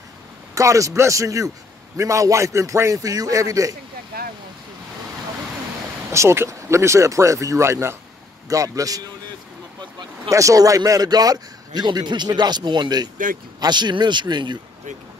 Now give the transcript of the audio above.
God is blessing you. Me and my wife been praying for you every day. That's okay. Let me say a prayer for you right now. God bless you. That's all right, man of God. You're going to be preaching the gospel one day. Thank you. I see ministry in you. Thank you.